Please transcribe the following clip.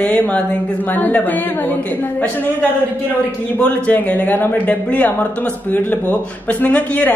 അതേമാതിരി നിങ്ങൾക്ക് നല്ല വണ്ടി പോകും. പക്ഷെ നിങ്ങൾക്ക് അത് ഒരിക്കലും ഒരു കീബോർഡിൽ ചെയ്യാൻ കഴിയില്ല, കാരണം നമ്മൾ W അമർത്തുമ്പോൾ സ്പീഡിൽ പോകും. പക്ഷെ നിങ്ങൾക്ക് ഈ ഒരു